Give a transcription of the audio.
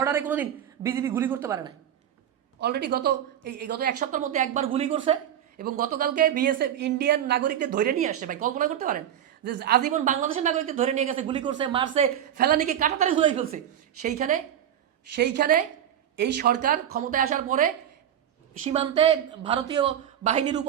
বর্ডারে কোনোদিন বিজিবি গুলি করতে পারে না। অলরেডি গত এক সপ্তাহের মধ্যে একবার গুলি করছে এবং গতকালকে বিএসএফ ইন্ডিয়ান নাগরিকদের ধরে নিয়ে আসছে। ভাই, কল্পনা করতে পারেন যে আজীবন বাংলাদেশের নাগরিকদের ধরে নিয়ে গেছে, গুলি করছে, মারছে, ফেলানিকে কাটাতারে ঝুলাই ফেলছে। সেইখানে এই সরকার ক্ষমতায় আসার পরে সীমান্তে ভারতীয় বাহিনীর উপর।